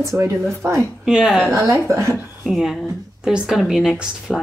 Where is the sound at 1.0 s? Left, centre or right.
Centre.